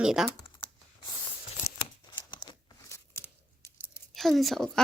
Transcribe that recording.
현서가.